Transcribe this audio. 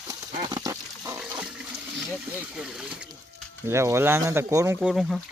એટલે ઓલાને તો કોરું કોરું હા.